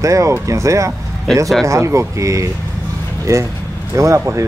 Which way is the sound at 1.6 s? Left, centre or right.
Right.